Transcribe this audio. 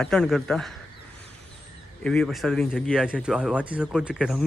પાટણ કરતાં એવી પ્રસાદીની જગ્યા છે. જો આ વાંચી શકો છો કે રંગ.